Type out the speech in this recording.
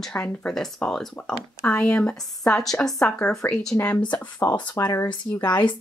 Trend for this fall as well. I am such a sucker for H&M's fall sweaters, you guys.